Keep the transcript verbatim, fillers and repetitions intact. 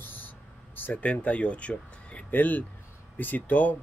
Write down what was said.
setenta y ocho, él visitó.